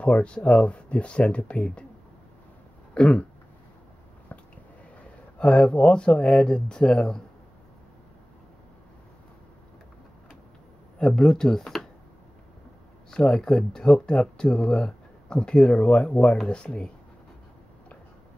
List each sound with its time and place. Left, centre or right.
0.0 s speech: left
2.9 s a sound: centre
5.4 s speech: centre
11.0 s speech: centre
13.1 s speech: centre